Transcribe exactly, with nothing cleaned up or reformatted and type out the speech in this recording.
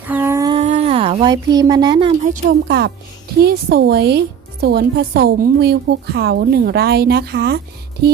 ค่ะ วาย พี มาแนะนำให้ชมกับที่สวยสวนผสมวิวภูเขาหนึ่งไร่นะคะที่